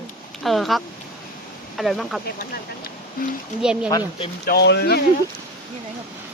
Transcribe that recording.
เออครับ อร่อยมากครับ เยี่ยมเยี่ยมเยี่ยม เต็มจอเลยนะ นี่นะครับ